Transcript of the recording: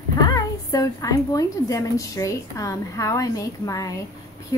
Hi, so I'm going to demonstrate how I make my